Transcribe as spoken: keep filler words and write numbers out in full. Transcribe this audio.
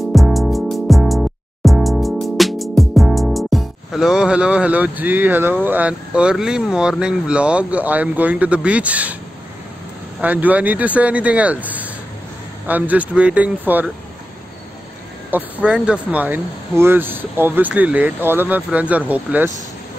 Hello, hello, hello, G, hello. An early morning vlog. I am going to the beach. And do I need to say anything else? I'm just waiting for a friend of mine who is obviously late. All of my friends are hopeless.